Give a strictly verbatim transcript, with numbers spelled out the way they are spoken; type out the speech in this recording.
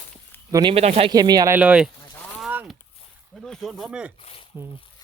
ตัวนี้ไม่ต้องใช้เคมีอะไรเลย ไม่ต้อง ไปดูสวนผมนี่ อืม